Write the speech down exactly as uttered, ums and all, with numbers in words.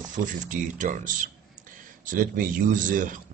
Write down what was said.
four fifty turns. So let me use uh,